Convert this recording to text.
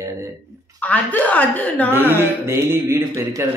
அது நான் டெய்லி வீடு பெருக்கிறது.